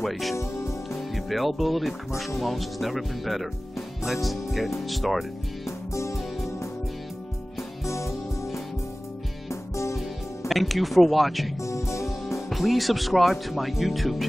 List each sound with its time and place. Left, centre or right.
0.0 s speech: centre
5.7 s music: left
7.8 s music: left
10.5 s speech: centre
11.6 s music: left
12.4 s speech: centre